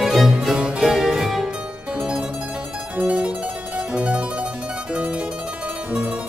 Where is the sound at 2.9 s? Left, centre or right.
Right.